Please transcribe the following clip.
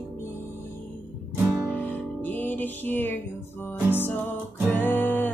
Me. I need to hear your voice so clear.